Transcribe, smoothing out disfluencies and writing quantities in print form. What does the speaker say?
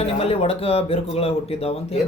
ನಿಮ್ಮಲ್ಲಿ ಒಡಕ ಬಿರುಕುಗಳ ಹುಟ್ಟಿದ್ದಾವಂತ.